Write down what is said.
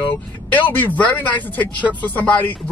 It will be very nice to take trips with somebody.